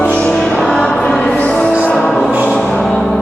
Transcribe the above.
Trzymamy w stałości.